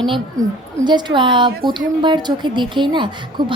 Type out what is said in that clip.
মানে জাস্ট প্রথমবার চোখে দেখেই না খুব।